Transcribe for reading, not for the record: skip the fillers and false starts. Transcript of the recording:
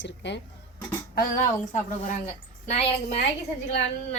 வச்சுருக்கேன். அதுதான் அவங்க சாப்பிட போகிறாங்க. நான் எனக்கு மேகி செஞ்சுக்கலான்னு.